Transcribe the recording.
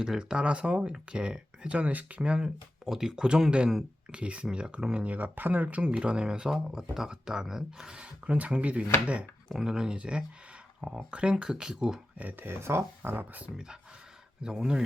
를 따라서 이렇게 회전을 시키면 어디 고정된 게 있습니다. 그러면 얘가 판을 쭉 밀어내면서 왔다 갔다 하는 그런 장비도 있는데, 오늘은 이제 크랭크 기구에 대해서 알아봤습니다. 그래서 오늘